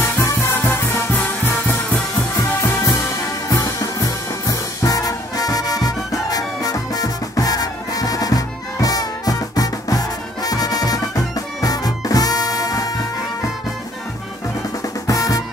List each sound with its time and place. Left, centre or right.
0.0 s music: left
3.4 s music: left
4.5 s music: left
15.0 s music: left